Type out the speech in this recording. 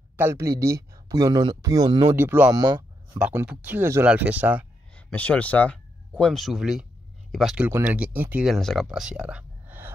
K al plede pou yon non deplwaman, m pa konn pou ki rezon l al fè sa, men sèl sa, kwè m si w vle, e paske l konnen l gen enterè l nan sa k ap pase a la.